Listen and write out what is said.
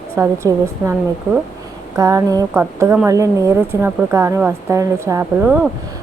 So అది చూపిస్తున్నాను మీకు. కానీ కొత్తగా మళ్ళీ నీరు వచ్చినప్పుడు కానీ వస్తాయండి చేపలు.